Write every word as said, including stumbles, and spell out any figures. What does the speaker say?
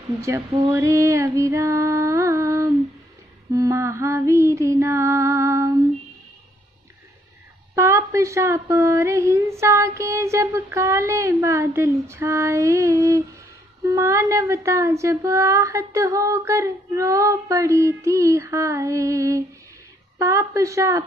जपो रे अविराम महावीर नाम। पाप शाप और हिंसा के जब काले बादल छाए, मानवता जब आहत होकर रो पड़ी थी हाय। पाप शाप।